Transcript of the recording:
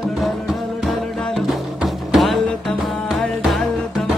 डालो डालो डालो डालो डालो धमाल डालो।